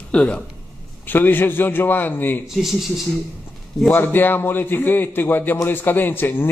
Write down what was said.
Allora, se lo dice il signor Giovanni, Sì. Guardiamo le etichette, guardiamo le scadenze.